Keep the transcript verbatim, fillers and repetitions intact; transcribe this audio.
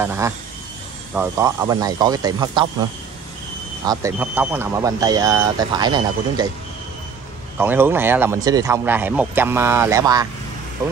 Nè ha. Rồi có ở bên này có cái tiệm hớt tóc nữa. Ở tiệm hớt tóc nó nằm ở bên tay tay phải này nè cô chú anh chị. Còn cái hướng này là mình sẽ đi thông ra hẻm một trăm lẻ ba. Hướng.